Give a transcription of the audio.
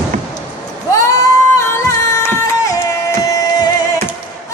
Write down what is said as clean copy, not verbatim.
Volare.